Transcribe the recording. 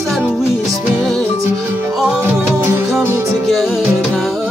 That we spent all coming together.